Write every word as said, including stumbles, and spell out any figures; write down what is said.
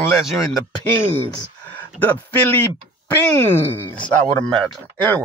Unless you're in the Pines, the Philippines, I would imagine. Anyway.